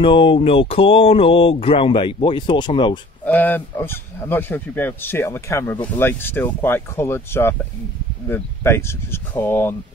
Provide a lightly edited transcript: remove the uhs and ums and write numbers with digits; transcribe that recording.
No corn or groundbait? What are your thoughts on those? I'm not sure if you'll be able to see it on the camera, but the lake's still quite coloured, so I think the baits such as corn,